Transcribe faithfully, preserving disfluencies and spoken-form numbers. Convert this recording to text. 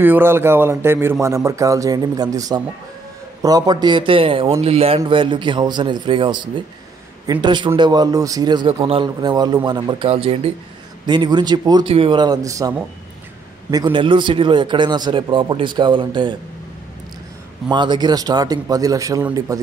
వివరాలు కావాలంటే మీరు మా నెంబర్ కాల్ చేయండి, మీకు అందిస్తాము. ప్రాపర్టీ అయితే ఓన్లీ ల్యాండ్ వాల్యూకి హౌస్ అనేది ఫ్రీగా వస్తుంది. ఇంట్రెస్ట్ ఉండే వాళ్ళు, సీరియస్గా కొనాలనుకునే వాళ్ళు మా నెంబర్ కాల్ చేయండి. దీని గురించి పూర్తి వివరాలు అందిస్తాము. మీకు నెల్లూరు సిటీలో ఎక్కడైనా సరే ప్రాపర్టీస్ కావాలంటే మా దగ్గర స్టార్టింగ్ పది లక్షల నుండి పది.